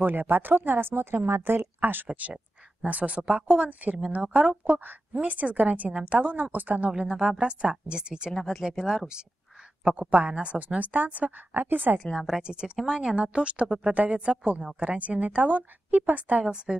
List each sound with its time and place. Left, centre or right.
0.0 s a woman's voice: right
2.9 s a woman's voice: right
4.7 s a woman's voice: right
6.3 s speech: right
6.9 s a woman's voice: centre; by 11.4 s right
11.5 s speech: right
12.3 s a woman's voice: right
16.4 s a woman's voice: right